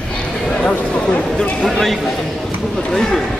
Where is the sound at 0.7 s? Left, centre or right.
Left.